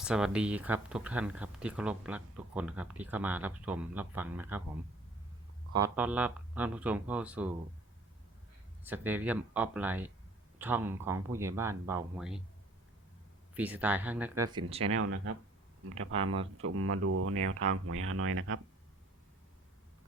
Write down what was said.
สวัสดีครับทุกท่านครับที่เคารพรักทุกคนครับที่เข้ามารับชมรับฟังนะครับผม ขอต้อนรับท่านผู้ชมเข้าสู่ Stadium of Light ช่องของผู้ใหญ่บ้านเบาหวย ฟรีสไตล์ห้างนักกสิน Channel นะครับผมจะพามาชมมาดูแนวทางหวยฮานอยนะครับ